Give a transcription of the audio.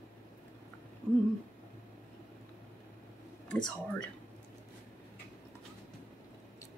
It's hard.